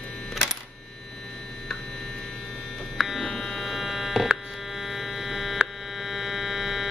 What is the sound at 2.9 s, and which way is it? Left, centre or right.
Buzzer, centre.